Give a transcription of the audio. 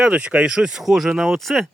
Грядочка і щось схоже на оце.